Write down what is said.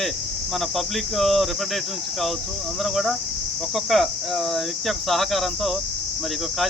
మన public representative నుంచి కావచ్చు, అందరం కూడా ఒక్కొక్క వ్యక్తి యొక్క సహకారంతో మరి.